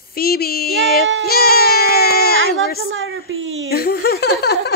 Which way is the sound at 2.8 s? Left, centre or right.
Right.